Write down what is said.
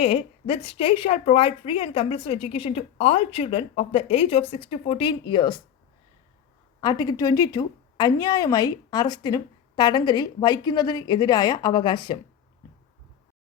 A. The state shall provide free and compulsory education to all children of the age of 6 to 14 years. Article 22, അന്യായമായി അറസ്റ്റിനും തടങ്കലിൽ വയ്ക്കുന്നതിന് എതിരായ അവകാശം.